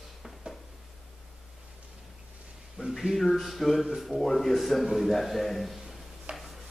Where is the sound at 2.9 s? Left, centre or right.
Centre.